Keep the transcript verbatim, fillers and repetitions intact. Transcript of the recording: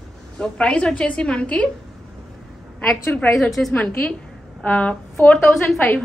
So price వచ్చేసి మనకి actual price వచ్చేసి మనకి four thousand five.